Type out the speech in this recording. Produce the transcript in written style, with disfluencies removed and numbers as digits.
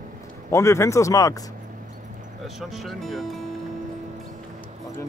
Und wie findest du es, Max? Es ist schon schön hier. Auf jeden